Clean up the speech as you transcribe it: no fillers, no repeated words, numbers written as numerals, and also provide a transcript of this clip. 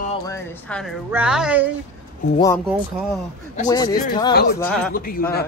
When it's time to ride. Who I'm gonna call when it's time to slide. Look at you.